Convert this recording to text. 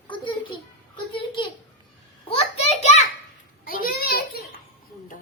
കുത്തിരിക്ക്, കുത്തിരിക്ക്, കുത്തിരിക്ക. അങ്ങനെ.